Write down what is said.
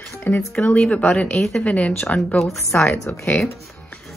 And it's gonna leave about 1/8 of an inch on both sides, okay?